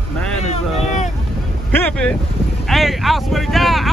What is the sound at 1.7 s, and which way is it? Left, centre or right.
Speech, centre.